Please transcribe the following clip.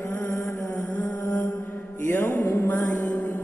ما لها يومئذ.